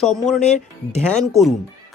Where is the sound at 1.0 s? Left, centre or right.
Centre.